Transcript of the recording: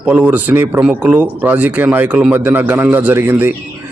పలువురు సినీ ప్రముఖులు, రాజకీయ నాయకుల మధ్యన ఘనంగా జరిగింది.